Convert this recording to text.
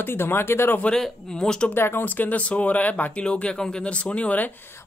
ही धमाकेदार ऑफर है, most of the accounts के अंदर शो हो रहा है, बाकी लोगों के अकाउंट के अंदर शो नहीं हो रहा है।